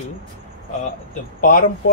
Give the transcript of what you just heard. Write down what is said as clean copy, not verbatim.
The bottom part.